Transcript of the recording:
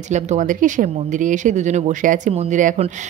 তোমাদেরকে, সে মন্দিরে এসে দুজনে বসে আছি। মন্দিরে এখন।